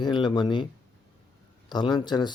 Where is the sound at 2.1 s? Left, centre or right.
Centre.